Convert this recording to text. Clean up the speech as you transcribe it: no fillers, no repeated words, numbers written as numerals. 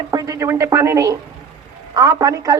చెప్పేటటువంటి పనిని ఆ పని.